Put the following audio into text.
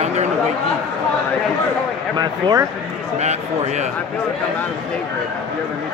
Down there in the white gi. Mat 4? Mat 4, yeah. I feel like I'm out of pay grade. You ever need